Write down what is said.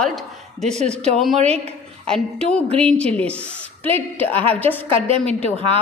This is turmeric and 2 green chilies split. I have just cut them into half.